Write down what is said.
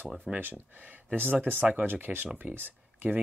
Information. This is like the psychoeducational piece, giving